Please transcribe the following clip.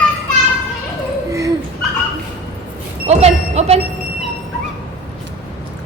Open, open.